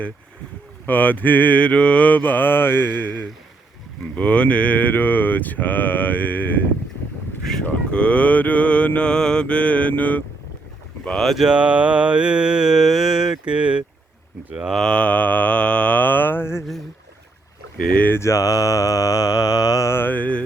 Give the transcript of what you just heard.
অধীর বায়ে বনের ছায়ে সকরুণ বেনু বাজায়, কে যায়, কে যায়।